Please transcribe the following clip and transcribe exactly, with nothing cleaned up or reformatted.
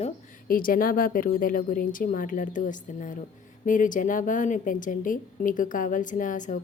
ఈ జనాభా పెరుగుదల గురించి మాట్లాడుతూ వస్తున్నారు. మీరు జనాభాను పెంచండి, మీకు కావాల్సిన సౌ.